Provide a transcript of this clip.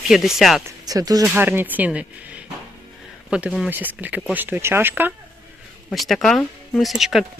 50. Це дуже гарні ціни. Подивимося, скільки коштує чашка. Ось така мисочка.